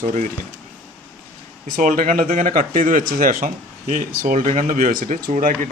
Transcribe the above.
Store ചെയ്തിരിക്കുന്നത്. ഈ soldering gun ഇതിങ്ങനെ കട്ട് ചെയ്ത് വെച്ച ശേഷം ഈ സോൾഡറിങ് ഗണ്ണ് ഉപയോഗിച്ചിട്ട് ചൂടാക്കിയിട്ട്.